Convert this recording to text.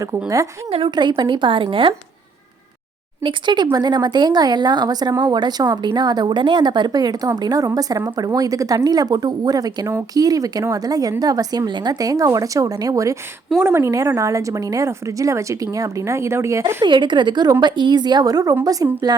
இருக்குங்க. நீங்களும் ட்ரை பண்ணி பாருங்கள். நெக்ஸ்ட் டிப் வந்து நம்ம தேங்காய் எல்லாம் அவசரமாக உடைச்சோம் அப்படின்னா அதை உடனே அந்த பருப்பை எடுத்தோம் அப்படின்னா ரொம்ப சிரமப்படுவோம். இதுக்கு தண்ணியில் போட்டு ஊற வைக்கணும், கீறி வைக்கணும், அதெல்லாம் எந்த அவசியம் இல்லைங்க. தேங்காய் உடைச்ச உடனே ஒரு 3 மணி நேரம் 4-5 மணி நேரம் ஃப்ரிட்ஜில் வச்சுட்டிங்க அப்படின்னா இதோடைய பருப்பு எடுக்கிறதுக்கு ரொம்ப ஈஸியாக வரும். ரொம்ப சிம்பிளான.